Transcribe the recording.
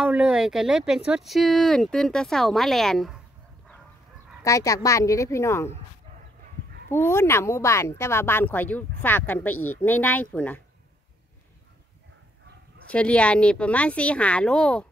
เอาเลยก็เลยเป็นสดชื่น ตื่นแต่เช้ามาแล่น ไกลจากบ้านอยู่เด้พี่น้อง พู้นน่ะหมู่บ้าน แต่ว่าบ้านข่อยอยู่ฟากกันไปอีก ในๆ พู้นน่ะ เฉลี่ยนี่ประมาณ 4-5 โล